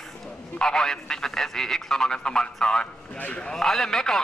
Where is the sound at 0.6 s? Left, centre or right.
Centre.